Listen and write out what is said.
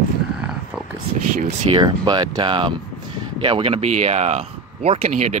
Focus issues here, but yeah, we're gonna be working here today.